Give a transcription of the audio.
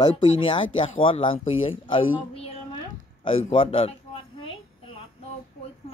ឡូវពីរនាក់ហើយផ្ទះគាត់ឡើងពីរហើយឪគាត់ គាត់ហើយត្រឡប់ដូរភួយថ្មី។